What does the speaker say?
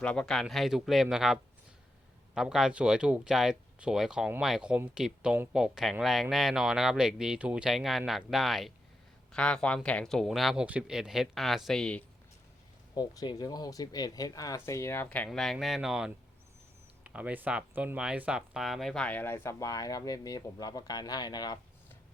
รับประกันให้ทุกเล่มนะครับ รับประกันสวยถูกใจสวยของใหม่คมกริบตรงปกแข็งแรงแน่นอนนะครับ เหล็ก D2 ใช้งานหนักได้ ค่าความแข็งสูงนะครับ 61 HRC 60ถึง61 HRC นะครับ แข็งแรงแน่นอน เอาไปสับต้นไม้สับตาไม้ไผ่อะไรสบายนะครับ เล่มนี้ผมรับประกันให้นะครับ